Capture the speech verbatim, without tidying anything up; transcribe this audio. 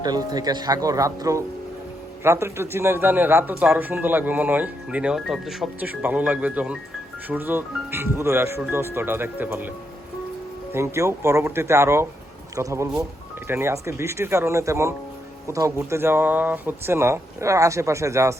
Hotel থেকে সাগর রাত্র রাত্রে একটু চিনারি জানে, রাতে তো আরো সুন্দর লাগবে মনে হয়, দিনেও। তবে সবচেয়ে ভালো লাগবে যখন সূর্য উদয় আর সূর্য অস্তটা দেখতে পারলে। Thank you. পরবর্তীতে আরো কথা বলবো এটা নিয়ে। আজকে বৃষ্টির কারণে তেমন কোথাও ঘুরতে যাওয়া হচ্ছে না, আশেপাশে যা।